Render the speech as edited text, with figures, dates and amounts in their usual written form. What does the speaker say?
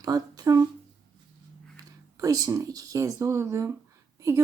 Battım. Başını iki kez doladım ve